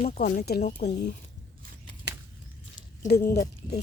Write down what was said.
เมื่อก่อนมันจะรกกว่านี้ ดึงแบบเป็น